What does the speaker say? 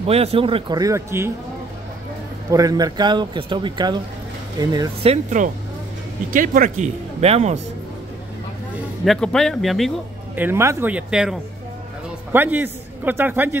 Voy a hacer un recorrido aquí por el mercado que está ubicado en el centro. ¿Y qué hay por aquí? Veamos. Me acompaña mi amigo, el más golletero. Juanjis, ¿cómo estás, Juanjis?